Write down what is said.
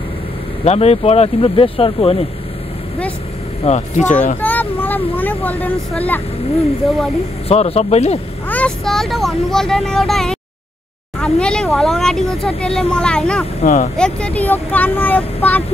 राम्ररी पढ। तिम्रो बेस्ट सरको हो नि? Best teacher. त मलाई मनै पर्दैन, सरले हान्नुहुन्छ बढी। सर सबैले? सर त भन्नु पर्दैन, एउटा हामीले घर अगाडिको छ त्यसले मलाई होइन एकचोटि यो कानमा यो पात।